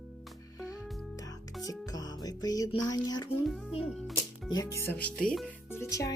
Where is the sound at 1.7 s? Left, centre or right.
Centre.